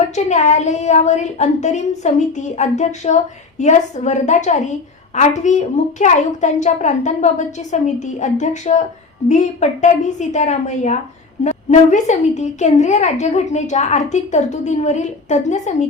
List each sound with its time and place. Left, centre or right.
0.3 s a woman's voice: left